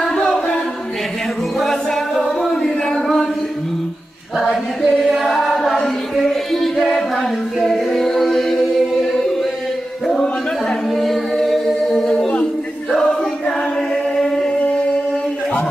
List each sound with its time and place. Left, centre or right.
0.0 s choir: centre
1.6 s music: centre
2.4 s chant: centre
4.8 s chant: centre
7.6 s a capella: centre
11.0 s music: centre
14.1 s a sound: centre